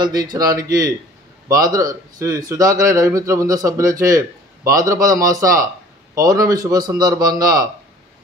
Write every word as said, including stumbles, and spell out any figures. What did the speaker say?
తీర్చడానికి భాద్ర శ్రీ సుధాకర రవిమిత్ర బృంద సభ్యులచే భాద్రపద మాస పౌర్ణమి శుభ సందర్భంగా.